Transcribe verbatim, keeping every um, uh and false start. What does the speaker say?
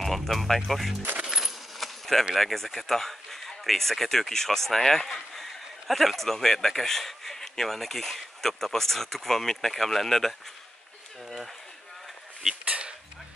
Mountain bike-os. Elvileg ezeket a részeket ők is használják. Hát nem tudom, érdekes. Nyilván nekik több tapasztalatuk van, mint nekem lenne, de uh, itt.